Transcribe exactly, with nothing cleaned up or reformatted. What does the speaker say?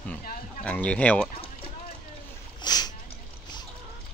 Ừ, ăn như heo á.